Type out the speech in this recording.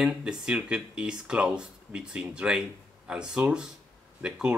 The circuit is closed between drain and source. The current